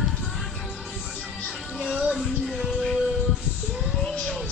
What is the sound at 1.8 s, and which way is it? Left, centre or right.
Music, centre.